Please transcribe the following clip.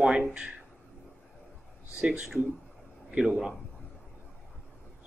0.62 kilogram.